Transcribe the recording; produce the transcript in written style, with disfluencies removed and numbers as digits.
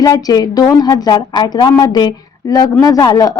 चे 2018मध्ये लग्न झालं.